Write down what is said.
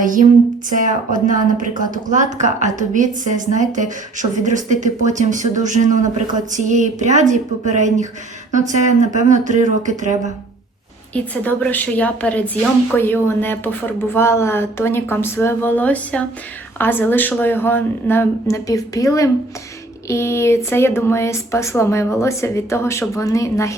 Їм це одна, наприклад, укладка, а тобі це, знаєте, щоб відростити потім всю довжину, наприклад, цієї пряді попередніх, ну це, напевно, 3 роки треба. І це добре, що я перед зйомкою не пофарбувала тоніком своє волосся, а залишила його напівбілим. І це, я думаю, спасло моє волосся від того, щоб вони.